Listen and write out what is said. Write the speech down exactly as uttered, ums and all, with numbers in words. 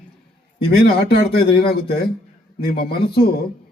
ನೀವೇನು ಆಟ ಆಡ್ತಾ ಇದ್ರೆ ಏನಾಗುತ್ತೆ? ನಿಮ್ಮ ಮನಸ್ಸು.